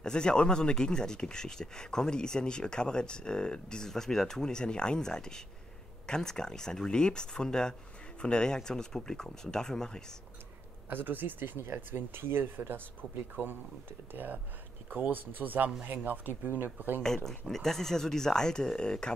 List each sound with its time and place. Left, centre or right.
0.0 s speech: centre
10.9 s speech: right
14.1 s speech: right
17.3 s speech: centre